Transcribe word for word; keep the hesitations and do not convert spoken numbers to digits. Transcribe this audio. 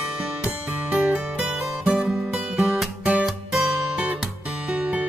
(no speech)